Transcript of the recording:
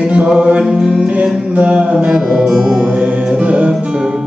Garden in the meadow where the